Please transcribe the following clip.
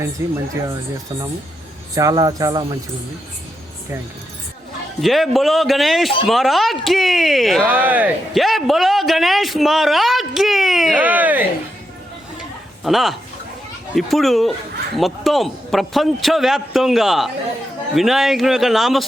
మంచిగా చేస్తున్నాము. చాలా చాలా మంచిగా ఉంది. Thank you. జై బోలో గణేష్ మహారాజ్ కి జై, బోలో గణేష్ మహారాజ్ కి. అన్నా, ఇప్పుడు మొత్తం ప్రపంచవ్యాప్తంగా వినాయకుని యొక్క నామ.